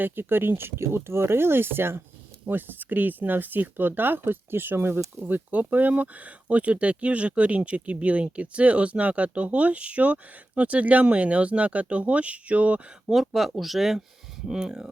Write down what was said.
Які корінчики утворилися, ось скрізь на всіх плодах, ось ті, що ми викопуємо, ось отакі вже корінчики біленькі. Це ознака того, що, ну, це для мене ознака того, що морква вже.